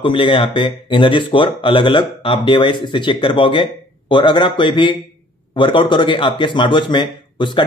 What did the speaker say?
आपको मिलेगा यहाँ पे एनर्जी स्कोर अलग अलग, आप डे वाइज इसे चेक कर पाओगे। और अगर आप कोई भी वर्कआउट करोगे आपके स्मार्ट वॉच में, उसका